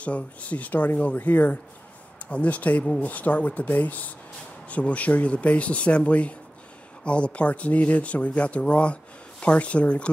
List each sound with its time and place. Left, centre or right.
0.0 s speech: left